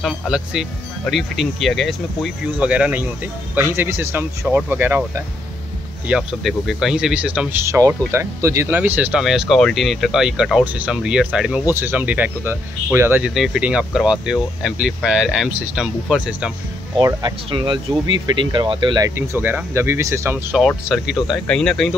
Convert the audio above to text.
अलग से रीफिटिंग किया गया है, इसमें कोई फ्यूज़ वगैरह नहीं होते। कहीं से भी सिस्टम शॉर्ट वगैरह होता है, ये आप सब देखोगे कहीं से भी सिस्टम शॉर्ट होता है तो जितना भी सिस्टम है इसका ऑल्टरनेटर का ये cutout system rear side में वो सिस्टम डिफेक्ट हो जाता है। जितनी भी फिटिंग आप करवाते हो, amplifier, amp system, woofer system और एक्सटर्नल जो भी फिटिंग करवाते हो, लाइटिंग्स वगैरह, जब भी system short circuit होता है कहीं ना कहीं तो।